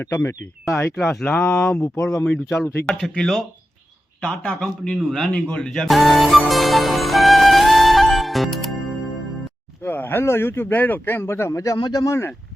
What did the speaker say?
ટમેટી high class લાંબુ પડવા માંડ્યું, ચાલુ થઈ ગયું. 8 કિલો ટાટા કંપનીનું રાની gold. Hello YouTube ડાયરો, કેમ બધા મજા મજામાં ને?